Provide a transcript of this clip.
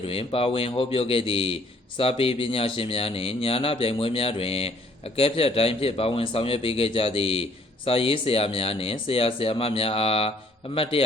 တွင် ပါဝင်ဟောပြောခဲ့သည့် စာပေပညာရှင်များနှင့် ဉာဏပြိုင်ပွဲများတွင် အကဲဖြတ်ဒိုင်အဖြစ် ပါဝင်ဆောင်ရွက်ပေးခဲ့ကြသည့် စာရေးဆရာများနှင့် ဆရာဆရာမများအား အမှတ်တရ။